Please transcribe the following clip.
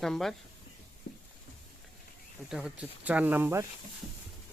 Number, এটা হচ্ছে 4 number.